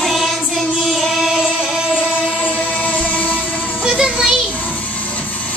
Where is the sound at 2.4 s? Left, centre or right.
Left.